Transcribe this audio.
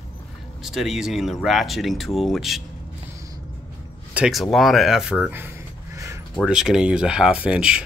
Instead of using the ratcheting tool, which takes a lot of effort, we're just going to use a 1/2 inch.